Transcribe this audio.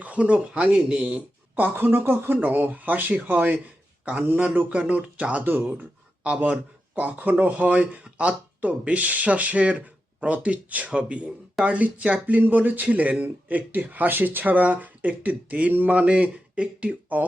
এখনো ভাঙেনি। কখনো কখনো হাসি হয় কান্না লুকানোর চাদর, আবার কখনো হয় আত্মবিশ্বাসের প্রতিচ্ছবি। চার্লি চ্যাপলিন বলেছিলেন, একটি হাসি ছাড়া একটি দিন মানে একটি।